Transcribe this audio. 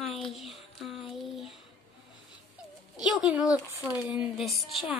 You can look for it in this chat.